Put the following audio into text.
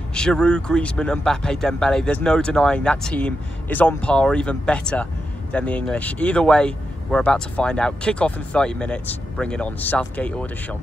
Giroud, Griezmann, Mbappe, Dembele. There's no denying that team is on par or even better than the English. Either way, we're about to find out. Kick off in 30 minutes, bring it on Southgate or Deschamps.